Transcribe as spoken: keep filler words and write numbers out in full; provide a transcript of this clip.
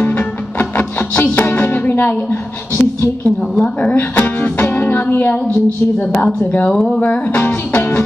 She's drinking every night. She's taking a lover. She's standing on the edge and she's about to go over. She thinks.